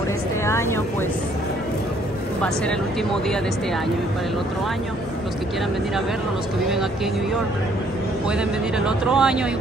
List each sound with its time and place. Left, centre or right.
0.5 s speech: centre
8.3 s speech: centre